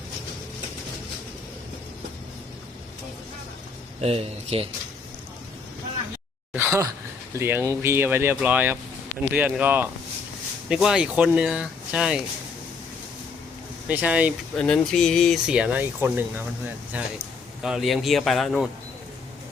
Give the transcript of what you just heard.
เออโอเค ก็เลี้ยงพี่กันไปเรียบร้อยครับ เพื่อนๆก็ นึกว่าอีกคนนึงนะใช่ ไม่ใช่อันนั้นพี่ที่เสียนะอีกคนหนึ่งนะเพื่อนๆใช่ ก็เลี้ยงพี่กันไปแล้วนู่น